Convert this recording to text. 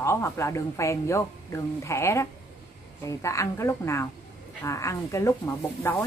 Hoặc là đường phèn vô, đường thẻ đó, thì ta ăn cái lúc nào? Ăn cái lúc mà bụng đói.